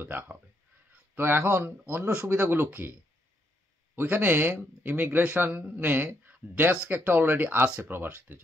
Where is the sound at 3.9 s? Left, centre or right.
Right.